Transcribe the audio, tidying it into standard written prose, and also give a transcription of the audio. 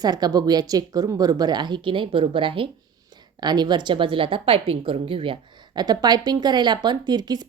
सारखा बघूया चेक करून बरोबर आहे की नाही. बरोबर आहे. आणि वरच्या बाजूला आता पायपिंग करून घेऊया. आता पायपिंग करायला आपण तिरकीच.